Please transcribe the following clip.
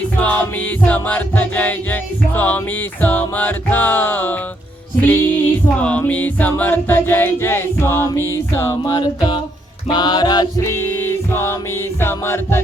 Swami Samarth Jai Jai Swami Samarth. Shri Swami Samarth Jai Jai Swami Samarth. Maharaj Shri Swami Samarth.